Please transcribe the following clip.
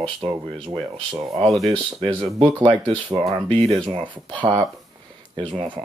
Crossed over as well. So all of this, there's a book like this for R&B, there's one for pop, there's one for